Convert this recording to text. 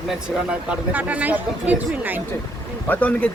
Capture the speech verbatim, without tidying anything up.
নাই, ছেঁড়া নাই, কাটা নাই, কোনো কিছু কাটা নাই, একদম ফ্রেশ কিছুই নাই। ইনটেক। হয়তো অনেকে।